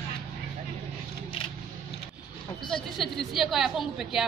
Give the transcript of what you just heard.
Sasa t-shirt isije kwa ya kwangu peke yako.